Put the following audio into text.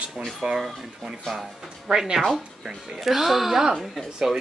24 and 25. Right now? Currently, yeah. They're so young. So.